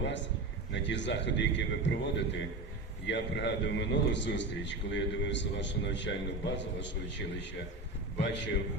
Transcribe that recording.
Вас, на ті заходи, які ви проводите. Я пригадую минулу зустріч, коли я дивився вашу навчальну базу, вашого училища, бачив.